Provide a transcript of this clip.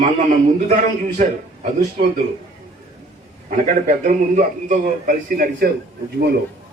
మన ముందు తరం చూశారు, అదృష్టవంతులు. మనకంటే పెద్దల ముందు అతనితో కలిసి నడిచారు ఉద్యమంలో.